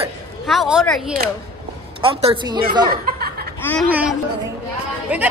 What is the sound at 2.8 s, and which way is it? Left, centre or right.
Chuckle, right.